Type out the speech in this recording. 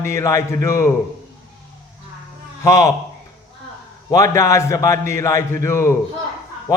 Like to do? Hop. What does the bunny like to do?